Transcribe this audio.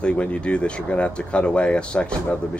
When you do this, you're going to have to cut away a section of the